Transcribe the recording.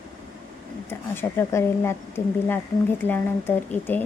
तर अशा प्रकारे तिंबी लाटून घेतल्यानंतर इथे.